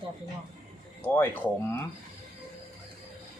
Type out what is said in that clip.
จ้ะพี่น้อง ก้อยขม